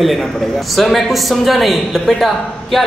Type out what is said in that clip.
लेना पड़ेगा। सर मैं कुछ समझा नहीं, लपेटा क्या?